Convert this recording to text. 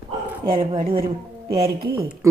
வேலைப்பாடு ஒரு பேருக்கு.